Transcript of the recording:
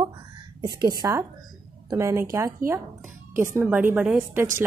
इसके साथ। तो मैंने क्या किया कि इसमें बड़ी बड़े स्टिच।